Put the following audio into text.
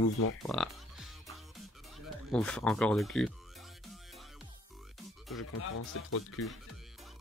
Mouvement, voilà. Ouf, encore le cul. Je comprends, c'est trop de cul.